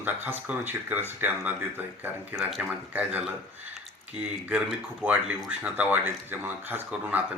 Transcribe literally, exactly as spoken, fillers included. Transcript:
खास करून शेतकऱ्यासाठी अंदाज देत आहे, कारण की राज्यामध्ये काय झालं की गरमी खूप वाढली, उष्णता वाढली, त्याच्यामुळे खास करून आता.